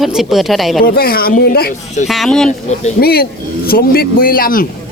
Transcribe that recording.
เพิ่นสิเปิดเท่าใดบัด เปิดไป50,000นะ 50,000 มีสมบิ๊กบุรีรัมย์